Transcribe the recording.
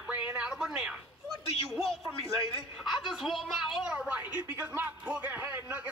Ran out of bananas. What do you want from me, lady? I just want my order right because my booger had nuggets.